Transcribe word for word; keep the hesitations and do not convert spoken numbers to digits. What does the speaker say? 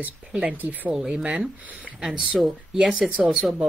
Plentiful. Amen. And so, yes, it's also about